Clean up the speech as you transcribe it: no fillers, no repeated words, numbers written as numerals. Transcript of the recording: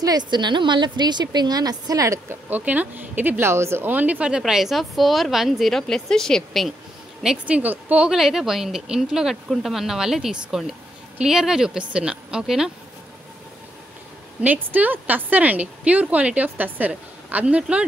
ఇస్తున్నాను, మళ్ళీ free shipping అని అస్సలు అడగ, ఓకేనా? ఇది blouse only for the price of 410 plus shipping. Next ఇంకో పోగులు అయితే పోయింది, ఇంట్లో కట్టుకుంటామన్న వాళ్ళే తీసుకోండి, క్లియర్గా చూపిస్తున్నా, ఓకేనా? నెక్స్ట్ తస్సర్ అండి, pure quality of tussar. అందులో.